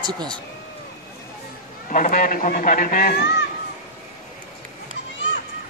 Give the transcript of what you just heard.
Third man को दिशा निर्देश।